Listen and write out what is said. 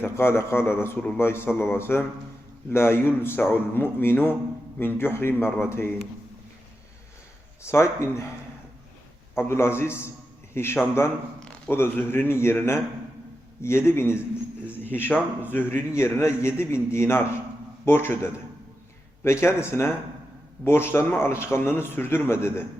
قال قال رسول الله صلى الله عليه وسلم لا يلسع المؤمن من جحر مرتين. Said bin Abdülaziz Hişam'dan, o da Zühri'nin yerine 7000, Hişam Zühri'nin yerine 7000 dinar borç ödedi. Ve kendisine borçlanma alışkanlığını sürdürme dedi.